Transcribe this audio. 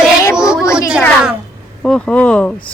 பூ பூத்துச்சாம். ஓஹோ.